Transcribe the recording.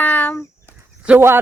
જો.